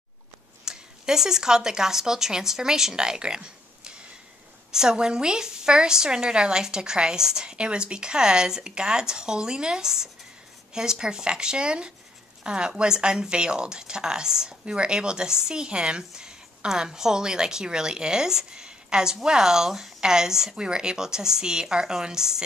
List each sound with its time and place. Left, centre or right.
0.7 s a woman's voice: centre